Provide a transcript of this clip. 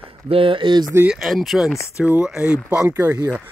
There is the entrance to a bunker here.